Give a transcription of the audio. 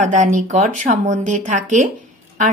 সদা নিকট সম্বন্ধে থাকে। আর